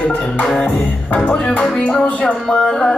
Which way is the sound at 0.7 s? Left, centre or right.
Left.